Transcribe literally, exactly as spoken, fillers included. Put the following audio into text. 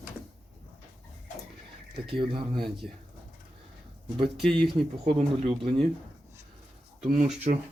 Такі от гарненькі. Батьки їхні, походу, налюблені, тому що.